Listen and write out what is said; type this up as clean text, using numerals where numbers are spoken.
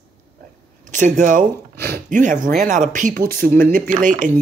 to go. You have ran out of people to manipulate and